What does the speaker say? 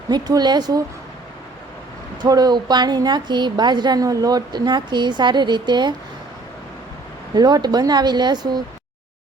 મીઠું લેશું, થોડું એવું પાણી નાખી, બાજરાનો લોટ નાખી સારી રીતે લોટ બનાવી લેશું.